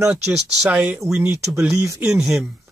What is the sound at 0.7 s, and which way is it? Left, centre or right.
Speech, centre.